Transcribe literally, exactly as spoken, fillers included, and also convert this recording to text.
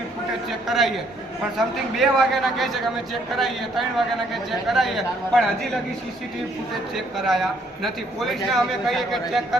Footage check કરાવીએ, પણ something બે વાગ્યાના કહે છે કે અમે ચેક કરાવીએ, ત્રણ વાગ્યાના કે ચેક કરાવીએ, પણ હજી લગી CCTV footage check કરાયા નથી. પોલીસને અમે કહીએ કે ચેક.